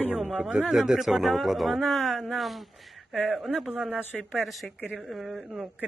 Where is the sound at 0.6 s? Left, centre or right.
Centre.